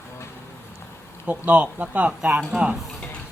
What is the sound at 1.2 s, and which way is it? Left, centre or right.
Speech, right.